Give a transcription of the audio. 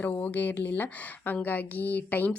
ಹೋಗೇ ಇರಲಿಲ್ಲ. ಹಂಗಾಗಿ ಟೈಮ್.